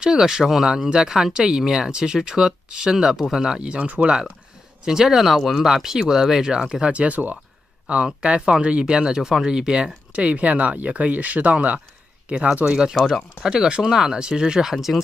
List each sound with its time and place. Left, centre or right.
0.0 s speech: centre
3.6 s speech: right
4.8 s speech: centre
12.9 s speech: centre
13.4 s speech: centre